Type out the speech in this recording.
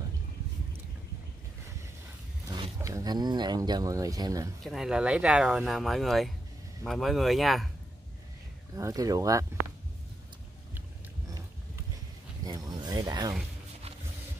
Cho Khánh ăn cho mọi người xem nè. Cái này là lấy ra rồi nè mọi người. Mời mọi người nha. Ở cái ruột á. Nè mọi người thấy đã không?